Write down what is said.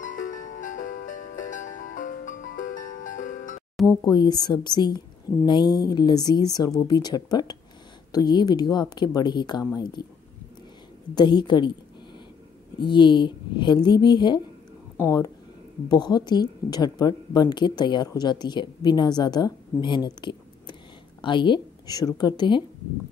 हो कोई सब्ज़ी नई, लजीज और वो भी झटपट, तो ये वीडियो आपके बड़े ही काम आएगी। दही कड़ी ये हेल्दी भी है और बहुत ही झटपट बन के तैयार हो जाती है बिना ज़्यादा मेहनत के। आइए शुरू करते हैं।